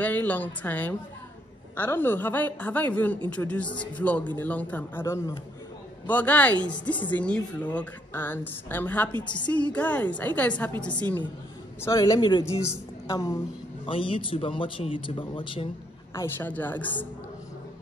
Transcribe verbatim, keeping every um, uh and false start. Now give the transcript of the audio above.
Very long time. I don't know, have I have I even introduced vlog in a long time? I don't know. But guys, this is a new vlog and I'm happy to see you guys. Are you guys happy to see me? Sorry, let me reduce. Um, on YouTube, I'm watching YouTube. I'm watching Aisha Jags.